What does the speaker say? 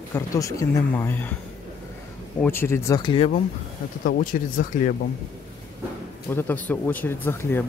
Картошки немає. Очередь за хлебом. Это очередь за хлебом. Вот это все очередь за хлебом.